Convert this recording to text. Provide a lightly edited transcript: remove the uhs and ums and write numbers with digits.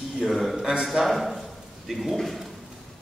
Qui installe des groupes.